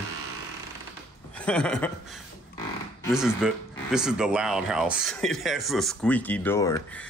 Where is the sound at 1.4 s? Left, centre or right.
Centre.